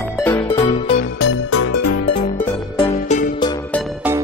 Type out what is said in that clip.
(no speech)